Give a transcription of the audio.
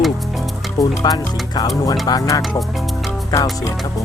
ปูนปั้นสีขาวนวลปางนาคปก เก้าเศียรครับผม